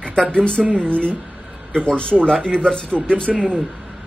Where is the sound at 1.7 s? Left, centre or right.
Centre.